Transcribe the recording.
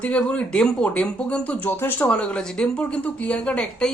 দিকে বলি ডেম্পো কিন্তু যথেষ্ট ভালো খেলেছে। ডেম্পোর কিন্তু ক্লিয়ার কাট একটাই